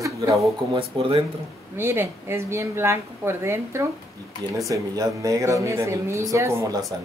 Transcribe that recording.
Grabó cómo es por dentro. Miren, es bien blanco por dentro. Y tiene semillas negras, tiene miren, semillas. Incluso como la